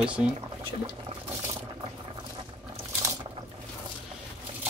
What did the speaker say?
Sim.